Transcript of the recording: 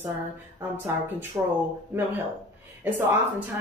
Control mental health. And so oftentimes